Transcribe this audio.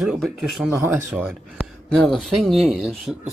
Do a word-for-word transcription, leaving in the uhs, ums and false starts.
A little bit just on the high side. Now the thing is,